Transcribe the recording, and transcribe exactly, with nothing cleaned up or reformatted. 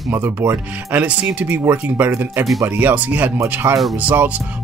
motherboard, and it seemed to be working better than everybody else. He had much higher results.